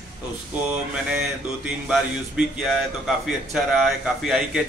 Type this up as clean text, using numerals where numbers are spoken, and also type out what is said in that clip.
तो उसको मैंने 2-3 बार यूज़ भी किया है, तो काफ़ी अच्छा रहा है, काफ़ी आई कैच।